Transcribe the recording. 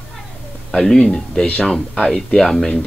À l'une des jambes a été amendée.